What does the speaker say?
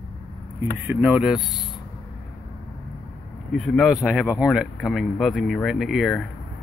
You should notice I have a hornet coming, buzzing me right in the ear.